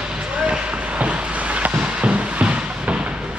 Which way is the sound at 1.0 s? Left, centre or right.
Right.